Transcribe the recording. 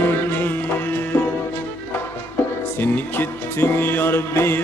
Sen ketding yor.